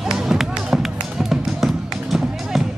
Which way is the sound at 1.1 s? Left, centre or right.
Centre.